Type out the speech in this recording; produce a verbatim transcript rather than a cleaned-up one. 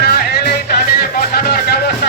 এলেই তাদের বসানোর ব্যবস্থা।